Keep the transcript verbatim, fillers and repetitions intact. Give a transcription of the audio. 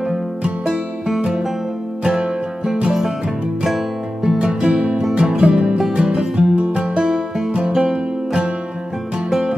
(no speech)